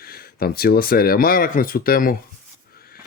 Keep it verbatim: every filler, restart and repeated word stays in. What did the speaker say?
Там ціла серія марок на цю тему.